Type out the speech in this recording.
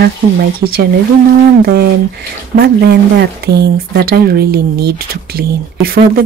In my kitchen every now and then, but then there are things that I really need to clean before the